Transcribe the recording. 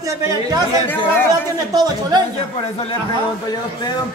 Ya tiene todo hecho leña. Por eso le pregunto yo a usted, don.